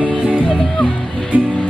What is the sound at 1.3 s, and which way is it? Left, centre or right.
Music, right.